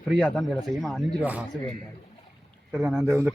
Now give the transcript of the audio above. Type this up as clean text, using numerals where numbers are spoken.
ஃப்ரீயாக தான் வேலை செய்யும். 5 ரூபா காசு வேண்டாம். சரிதானே? அந்த வந்து.